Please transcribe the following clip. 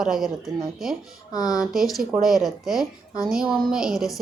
ಆಗಿರುತ್ತೆ ತಿನ್ನೋಕ್ಕೆ, ಟೇಸ್ಟಿ ಕೂಡ ಇರುತ್ತೆ. ನೀವೊಮ್ಮೆ ಈ ರೆಸಿಪಿ.